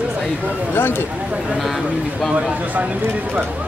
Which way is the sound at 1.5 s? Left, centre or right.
Centre.